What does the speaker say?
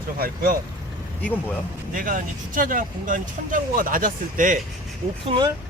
들어가 있고요. 이건 뭐야? 내가 이제 주차장 공간이 천장고가 낮았을 때 오픈을